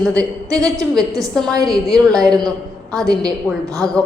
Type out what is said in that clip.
തികച്ചും വ്യത്യസ്തമായ രീതിയിലുള്ളായിരുന്നു അതിന്റെ ഉൾഭാഗം.